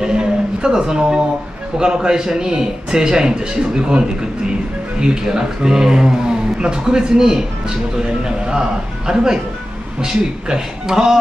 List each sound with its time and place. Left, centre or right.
0.0 s a man's voice: centre
5.0 s speech: centre